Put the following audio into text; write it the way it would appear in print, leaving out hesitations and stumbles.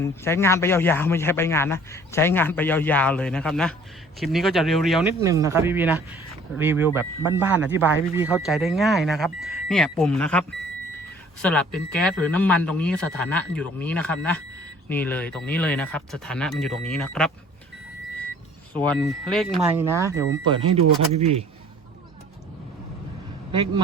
ใช้งานไปยาวๆ ไม่ใช่ไปงานนะ ใช้งานไปยาวๆเลยนะครับนะ คลิปนี้ก็จะเรียวๆนิดนึงนะครับพี่ๆนะ รีวิวแบบบ้านๆอธิบายให้พี่ๆเข้าใจได้ง่ายนะครับ เนี่ยปุ่มนะครับ สลับเป็นแก๊สหรือน้ำมันตรงนี้สถานะอยู่ตรงนี้นะครับนะ นี่เลยตรงนี้เลยนะครับ สถานะมันอยู่ตรงนี้นะครับ ส่วนเลขไมล์นะ เดี๋ยวผมเปิดให้ดูครับพี่ๆเลข